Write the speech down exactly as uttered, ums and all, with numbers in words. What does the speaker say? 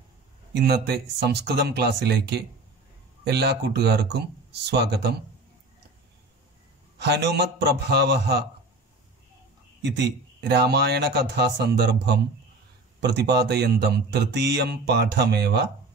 ഇന്നത്തെ സംസ്കൃതം ക്ലാസ്സിലേക്ക് എല്ലാ കൂട്ടുകാർക്കും സ്വാഗതം. ഹനുമത് പ്രഭാവഃ ഇതി രാമായണ കഥാസന്ദർഭം പ്രതിപാദയന്തം തൃതീയം പാഠമേവ.